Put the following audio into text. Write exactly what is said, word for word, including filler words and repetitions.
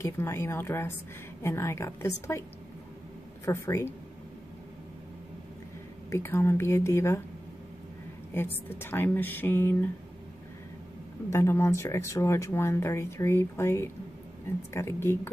Gave him my email address, and I got this plate for free. Be Calm and Be a Diva. It's the Time Machine Bundle Monster Extra Large one thirty-three plate. It's got a geek.